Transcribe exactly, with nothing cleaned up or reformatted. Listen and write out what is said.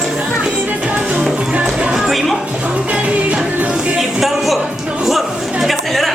Блокуємо. І вдар вгору, вгору. Тільки.